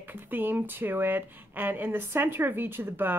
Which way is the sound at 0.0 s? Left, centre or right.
Right.